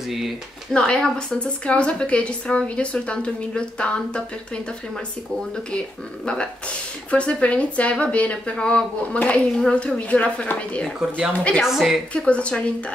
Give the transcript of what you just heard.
No, era abbastanza scrausa perché registrava video soltanto in 1080 per 30 frame al secondo, che vabbè, forse per iniziare va bene, però boh, magari in un altro video la farò vedere. Ricordiamo Vediamo che cosa c'è all'interno.